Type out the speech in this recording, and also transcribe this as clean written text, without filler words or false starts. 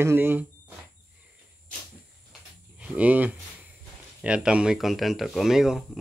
Y ya está muy contento conmigo.